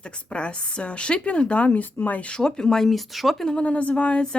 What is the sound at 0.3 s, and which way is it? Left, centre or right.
Speech, left.